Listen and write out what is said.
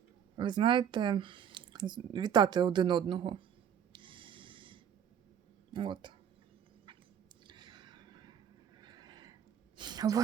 Ви знаєте, вітати один одного. От.